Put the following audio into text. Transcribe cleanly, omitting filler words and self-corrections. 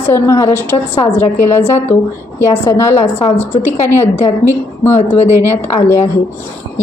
सण महाराष्ट्रात साजरा केला जातो. या सणाला सांस्कृतिक आणि आध्यात्मिक महत्त्व देण्यात आले आहे.